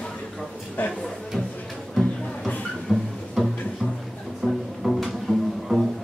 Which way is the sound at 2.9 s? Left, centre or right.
Centre.